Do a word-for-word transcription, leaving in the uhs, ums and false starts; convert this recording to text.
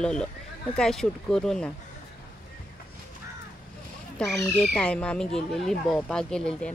कांय शूट करूं ना. आमगे टायम आमी गेलेली भोंवपाक गेलेली.